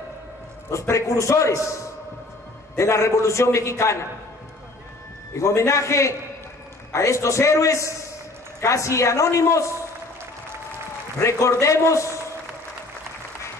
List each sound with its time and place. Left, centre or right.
0.7 s a man's voice: left
5.3 s a man's voice: left
11.1 s a man's voice: left